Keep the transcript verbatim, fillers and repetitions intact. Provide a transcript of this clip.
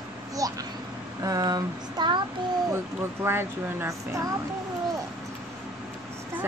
Yeah. Um, Stop it. We're, we're glad you're in our family. Stop it. Stop.